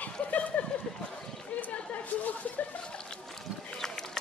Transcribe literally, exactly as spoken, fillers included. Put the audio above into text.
Isn't that that cool?